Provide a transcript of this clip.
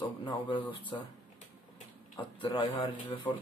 Na obrazovce a tryhardit ve.